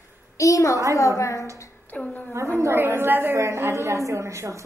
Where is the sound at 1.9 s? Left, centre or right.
Left.